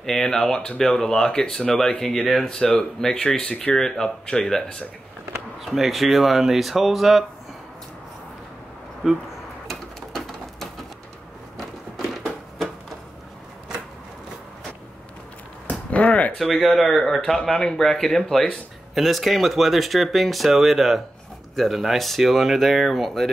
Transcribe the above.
And I want to be able to lock it so nobody can get in, so make sure you secure it. I'll show you that in a second. Just make sure you line these holes up. Oop. All right, so we got our top mounting bracket in place. And this came with weather stripping, so it got a nice seal under there, won't let